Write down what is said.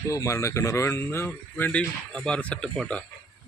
മരണക്കിണറിന് വേണ്ടി അപാര സെറ്റപ്പാട്ടാ.